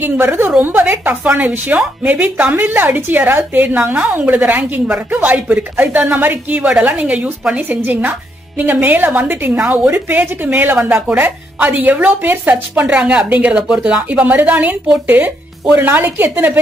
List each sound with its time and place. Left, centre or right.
0.0 s a woman's voice: right